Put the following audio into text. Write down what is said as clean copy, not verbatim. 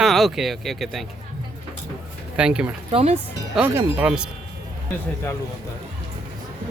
Okay, thank you, thank you madam. Promise? Okay, promise. से चालू होता है।